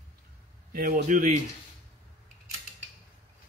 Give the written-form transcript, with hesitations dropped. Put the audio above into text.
And we'll do the